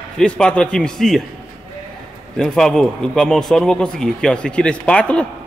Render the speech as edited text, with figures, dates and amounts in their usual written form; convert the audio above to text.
Tira a espátula aqui, Messia. Fazendo favor, eu com a mão só não vou conseguir. Aqui, ó, você tira a espátula.